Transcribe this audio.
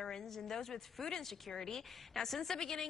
Veterans and those with food insecurity. Now, since the beginning